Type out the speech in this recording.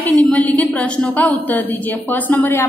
कि निम्नलिखित प्रश्नों का उत्तर दीजिए। फर्स्ट नंबर यहाँ।